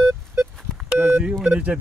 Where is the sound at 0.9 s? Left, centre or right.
Right.